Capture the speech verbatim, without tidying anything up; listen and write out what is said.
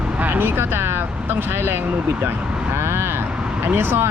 อันนี้ก็จะต้องใช้แรงมือบิดหน่อยอ่า อันนี้ซ่อน